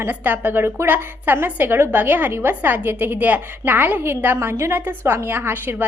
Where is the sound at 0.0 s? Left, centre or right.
Right.